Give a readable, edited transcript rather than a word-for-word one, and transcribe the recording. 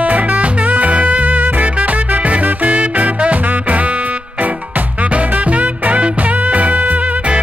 (no speech)